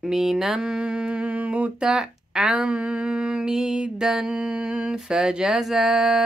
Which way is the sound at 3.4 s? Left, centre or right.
Centre.